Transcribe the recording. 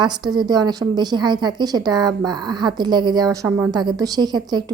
আঁচটা যদি অনেক সময় বেশি হাই থাকে সেটা হাতে লেগে যাওয়ার সম্ভাবনা থাকে। তো সেই ক্ষেত্রে একটু।